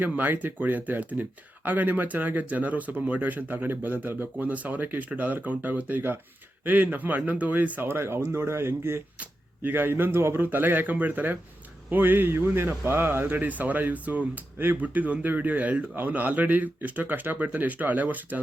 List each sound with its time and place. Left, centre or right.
0.0 s a man's voice: right
7.9 s speech: right
9.1 s a man's voice: right